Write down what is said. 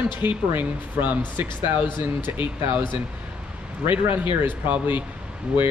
I'm tapering from 6,000 to 8,000. Right around here is probably where